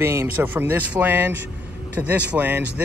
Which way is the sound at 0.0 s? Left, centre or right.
Centre.